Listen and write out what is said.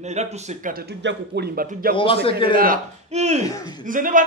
Era tuseka, tetujja kukulimba, tujja Obasekerera. Nze ne.